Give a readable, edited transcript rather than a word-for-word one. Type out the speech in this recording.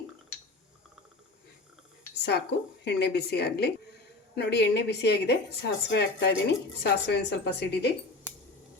ಸಾಕು, ಎಣ್ಣೆ ಬಿಸಿ ಆಗಲಿ. ನೋಡಿ, ಎಣ್ಣೆ ಬಿಸಿಯಾಗಿದೆ. ಸಾಸಿವೆ ಹಾಕ್ತಾಯಿದ್ದೀನಿ. ಸಾಸಿವೆ ಒಂದು ಸ್ವಲ್ಪ ಸಿಡಿಲಿ.